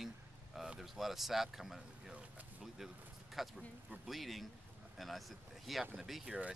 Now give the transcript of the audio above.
There was a lot of sap coming, you know, the cuts were bleeding, and I said, he happened to be here. I